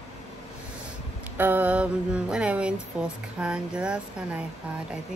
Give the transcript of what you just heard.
When I went for scan, the last scan I had, I think.